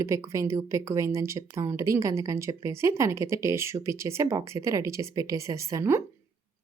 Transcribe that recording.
ఉప్పు ఎక్కువైంది, ఉప్పు ఎక్కువైంది అని చెప్తా ఉంటుంది. ఇంక అందుకని చెప్పేసి తనకైతే టేస్ట్ చూపించేసి బాక్స్ అయితే రెడీ చేసి పెట్టేసేస్తాను.